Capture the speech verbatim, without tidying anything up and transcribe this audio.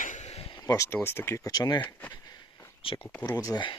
Бачите, ось такі качани чи кукурудзи.